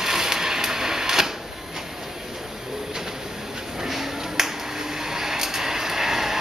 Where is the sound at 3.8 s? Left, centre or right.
Centre.